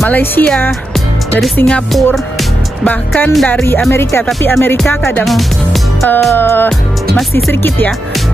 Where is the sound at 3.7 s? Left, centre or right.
Left.